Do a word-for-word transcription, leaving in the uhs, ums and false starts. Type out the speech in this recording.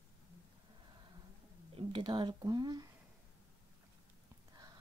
இப்படி தான் இருக்கும்.